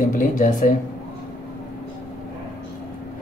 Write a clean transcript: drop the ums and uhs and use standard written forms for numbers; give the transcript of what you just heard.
Simply जैसे।